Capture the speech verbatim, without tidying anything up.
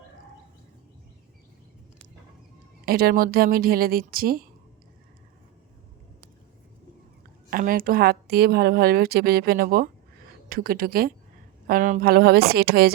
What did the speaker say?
এটার মধ্যে আমি ঢেলে দিচ্ছি। আমি একটু হাত দিয়ে ভালোভাবে চেপে চেপে নেব ঠুকে ঠুকে, কারণ ভালোভাবে সেট হয়ে যায়।